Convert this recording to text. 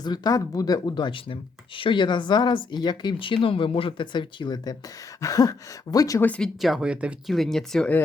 Результат буде удачним. Що є на зараз і яким чином ви можете це втілити? Ви чогось відтягуєте втілення цього.